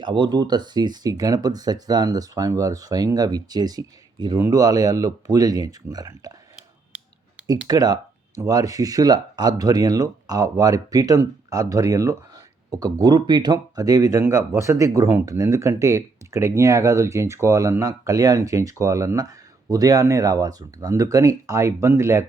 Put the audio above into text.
అవధూత శ్రీ శ్రీ గణపతి సచ్చిదానంద స్వామి వారు స్వయంగా విచ్చేసి ఈ రెండు ఆలయాల్లో పూజలు చేయించుకున్నారంట. ఇక్కడ వారి శిష్యుల ఆధ్వర్యంలో, వారి పీఠం ఆధ్వర్యంలో ఒక గురుపీఠం, అదేవిధంగా వసతి గృహం ఉంటుంది. ఎందుకంటే ఇక్కడ యజ్ఞయాగాదులు చేయించుకోవాలన్నా, కళ్యాణం చేయించుకోవాలన్నా ఉదయాన్నే రావాల్సి ఉంటుంది. అందుకని ఆ ఇబ్బంది లేకుండా.